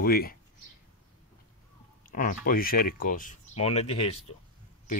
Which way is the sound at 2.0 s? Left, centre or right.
Left.